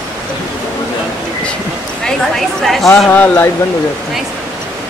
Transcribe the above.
Nice, nice flash. हाँ, light बंद हो जाती है। Nice.